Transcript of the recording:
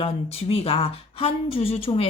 지위가 한 주주총회.